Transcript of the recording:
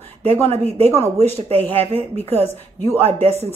They're going to wish that they haven't, because you are destined.